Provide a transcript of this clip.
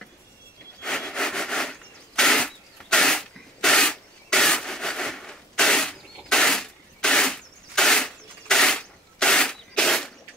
(no speech)